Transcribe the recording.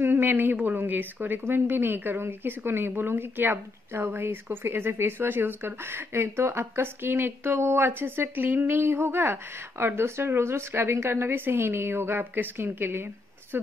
मैं नहीं बोलूँगी, इसको रिकमेंड भी नहीं करूँगी, किसी को नहीं बोलूँगी कि आप जाओ भाई इसको as a face wash use करो। तो आपका स्किन एक तो वो अच्छे से क्लीन नहीं होगा और दूसरा रोज़ रोज़ स्क्रबिंग करना भी सही नहीं होगा आपके स्किन के लिए। सो।